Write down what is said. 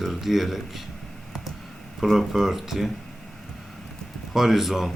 Diyerek property horizontal.